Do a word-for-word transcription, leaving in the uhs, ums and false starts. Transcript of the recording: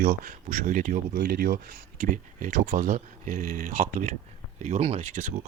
Bu şöyle diyor, bu böyle diyor gibi e, çok fazla e, haklı bir yorum var açıkçası bu.